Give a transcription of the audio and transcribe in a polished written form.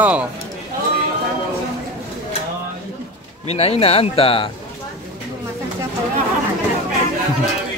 Oh. Min aina anta?